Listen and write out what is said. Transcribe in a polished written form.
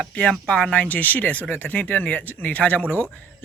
ပြန်ပါနိုင်ခြေရှိတယ်ဆိုတဲ့သတင်းတက်နေထားကြမို့လို့။